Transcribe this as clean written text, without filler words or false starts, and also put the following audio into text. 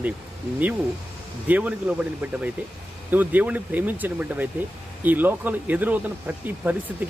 నీవు దేవునికి లోబడిన బిడ్డవైతే, నువ్వు దేవుణ్ణి ప్రేమించిన బిడ్డవైతే, ఈ లోకంలో ఎదురవుతున్న ప్రతి పరిస్థితికి.